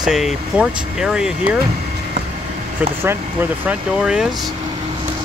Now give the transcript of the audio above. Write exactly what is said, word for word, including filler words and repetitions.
A porch area here for the front, where the front door is.